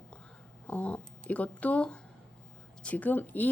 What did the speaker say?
이것도 지금 이